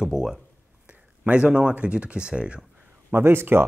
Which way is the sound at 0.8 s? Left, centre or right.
Right.